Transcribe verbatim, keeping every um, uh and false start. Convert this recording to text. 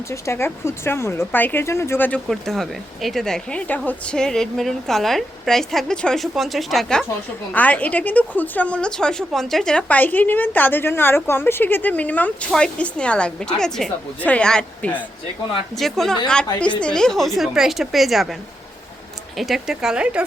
পঞ্চাশ টাকা খুচরা মূল্য, পাইকারের জন্য যোগাযোগ করতে হবে। এটা দেখেন, এটা হচ্ছে red maroon colour, price থাকবে ছয়শো পঞ্চাশ টাকা। আর এটা কিন্তু খুচরা মূল্য ছয়শো পঞ্চাশ, যারা পাইকারি নেবেন তাদের জন্য আরও কমবে, সেক্ষেত্রে মিনিমাম ছয় পিস নেওয়া লাগবে, ঠিক আছে? সরি, আট পিস, যে কোনো আট পিস নিলেই হোলসেল প্রাইসটা পেয়ে যাবেন। এটা একটা কালার, এটা।